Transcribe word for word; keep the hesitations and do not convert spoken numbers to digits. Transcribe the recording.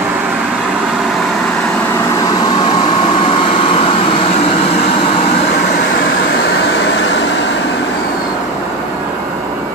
(no speech)